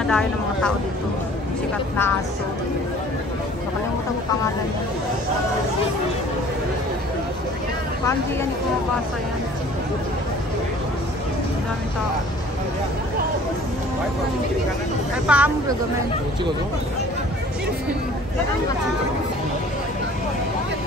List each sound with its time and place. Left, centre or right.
0.0 s speech: centre
15.2 s speech: centre